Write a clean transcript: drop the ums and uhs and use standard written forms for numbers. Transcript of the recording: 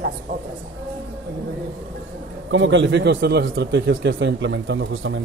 Las otras áreas. ¿Cómo califica usted las estrategias que está implementando justamente?